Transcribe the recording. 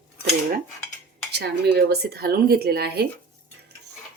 तर बघा, छान मी व्यवस्थित हलवून घेतलेलं आहे.